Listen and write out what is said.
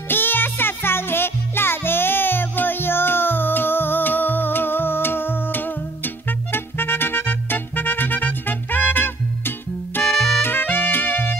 Y esa sangre la debo yo.